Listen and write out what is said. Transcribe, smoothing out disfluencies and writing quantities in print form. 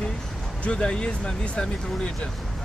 Judaism and Islamic religion.